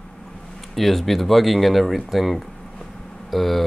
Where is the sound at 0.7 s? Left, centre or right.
Centre.